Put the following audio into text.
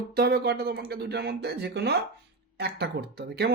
করতে হবে কটা তোমাকে? দুইটার মধ্যে যে কোনো একটা করতে হবে, কেমন?